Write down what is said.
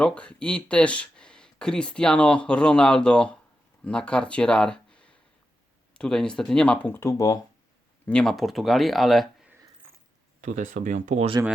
Rok i też Cristiano Ronaldo na karcie RAR. Tutaj niestety nie ma punktu, bo nie ma Portugalii, ale tutaj sobie ją położymy.